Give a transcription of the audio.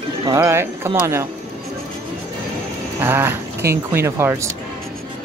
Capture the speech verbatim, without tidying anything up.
All right, come on now. Ah, King, Queen of Hearts.